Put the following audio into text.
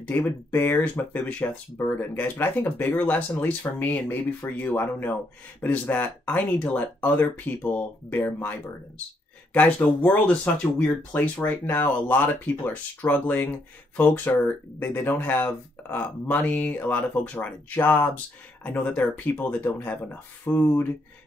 David bears Mephibosheth's burden, guys. But I think a bigger lesson, at least for me and maybe for you, I don't know, but is that I need to let other people bear my burdens. Guys, the world is such a weird place right now. A lot of people are struggling. Folks they don't have money. A lot of folks are out of jobs. I know that there are people that don't have enough food.